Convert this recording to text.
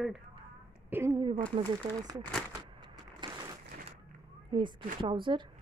ये भी बहुत मज़े का है वैसे। ये इसकी ट्राउज़र।